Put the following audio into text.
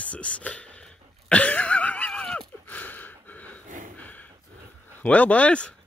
Well, boys,